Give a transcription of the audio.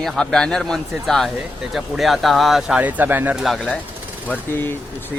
हा बॅनर मनसेचा आहे, त्याच्या पुढे आता हा शाळेचा बॅनर लागलाय. वरती श्री.